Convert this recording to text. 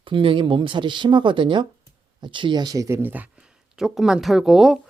분명히 몸살이 심하거든요. 주의하셔야 됩니다. 조금만 털고.